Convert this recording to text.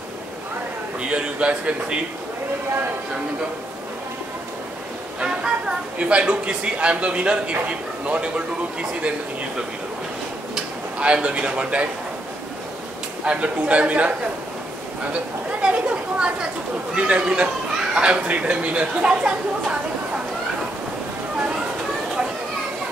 Here you guys can see. And if I do kissy, I am the winner. If he not able to do kissy, then he is the winner. I am the winner one time. I am the two-time winner. I am the three-time winner. I am three-time winner.